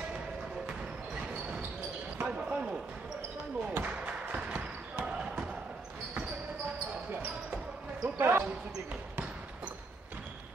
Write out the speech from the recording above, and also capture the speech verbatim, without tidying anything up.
Simon, Simon, Simon! Super!